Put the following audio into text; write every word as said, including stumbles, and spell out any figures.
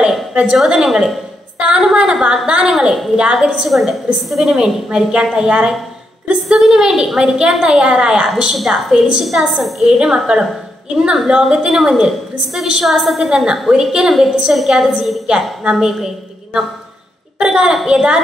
പ്രചോദനങ്ങളെ, സ്ഥാനമാന വാഗ്ദാനങ്ങളെ നിരാകരിച്ചുകൊണ്ട് ക്രിസ്തുവിനു വേണ്ടി മരിക്കാൻ തയ്യാറായി. ക്രിസ്തുവിനു വേണ്ടി മരിക്കാൻ തയ്യാറായ വിശുദ്ധ ഫെലിസിത്താസും ഏഴ് മക്കളും ഇന്നും ലോകത്തിനു മുന്നിൽ ക്രിസ്തു വിശ്വാസത്തിൽ നിന്ന് ഒരിക്കലും വ്യതിചലിക്കാതെ ജീവിക്കാൻ നമ്മെ പ്രേരിപ്പിക്കുന്നു. ഇപ്രകാരം യഥാർത്ഥ